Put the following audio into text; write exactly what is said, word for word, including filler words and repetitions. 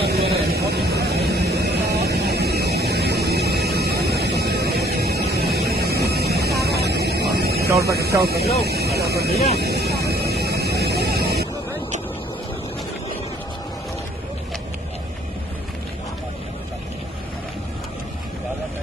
चावल पैकेट, चावल पैकेट।